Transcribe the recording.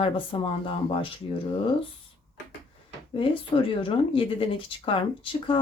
Basamağından başlıyoruz. Ve soruyorum, 7'den 2 çıkar mı? Çıkar.